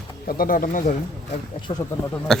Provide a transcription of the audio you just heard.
57 58 ধরেন, 157 58।